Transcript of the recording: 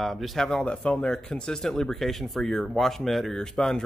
Just having all that foam there, consistent lubrication for your wash mitt or your sponge.